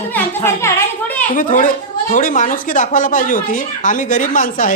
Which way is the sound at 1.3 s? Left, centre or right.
Left.